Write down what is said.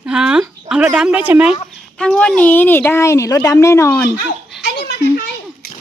ฮะเอารถดำด้วยใช่ไหมถ้างวดนี้นี่ได้นี่รถดำแน่นอน ไอ้นี่มากับใคร